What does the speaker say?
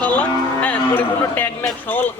হ্যাঁ, পরিপূর্ণ ট্যাগ ম্যাগ সকল।